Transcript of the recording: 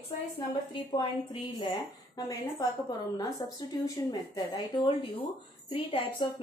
Exercise number 3.3ல நம்ம என்ன பார்க்க போறோம்னா substitution method. I told you three types of